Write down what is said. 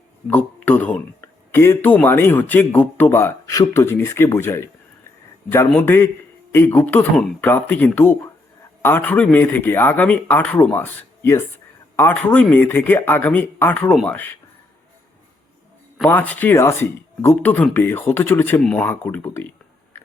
গুপ্তধন। কেতু মানেই হচ্ছে গুপ্ত বা সুপ্ত জিনিসকে বোঝায়, যার মধ্যে এই গুপ্তধন প্রাপ্তি কিন্তু 18ই মে থেকে আগামী 18 মাস, ইয়েস, 18ই মে থেকে আগামী 18 মাস পাঁচটি রাশি গুপ্তধন পেয়ে হতে চলেছে মহাকোটিপতি।